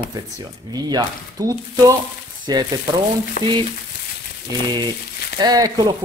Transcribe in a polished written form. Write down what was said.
Confezione. Via tutto, siete pronti? E eccolo.